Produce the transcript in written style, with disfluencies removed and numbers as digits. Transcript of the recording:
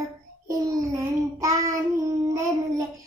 ఇల్లంతా నిండెనులే.